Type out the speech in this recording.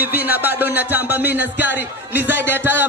TV na bado natamba mimi na skari ni zaidi ya taya.